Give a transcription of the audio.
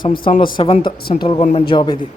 సంస్థానంలో 7th central government job ఇది.